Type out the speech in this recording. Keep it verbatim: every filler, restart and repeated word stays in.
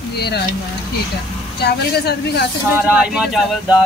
ये राजमा, ठीक है। चावल के साथ भी खा सकते हैं, हाँ, राजमा चावल, दाल।